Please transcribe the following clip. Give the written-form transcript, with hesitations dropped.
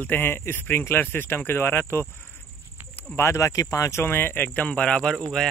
बोलते हैं sprinkler system के द्वारा, तो बाद बाकी पांचों में एकदम बराबर उगाया।